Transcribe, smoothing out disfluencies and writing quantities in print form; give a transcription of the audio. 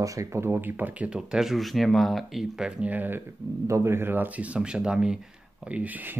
Naszej podłogi parkietu też już nie ma i pewnie dobrych relacji z sąsiadami, jeśli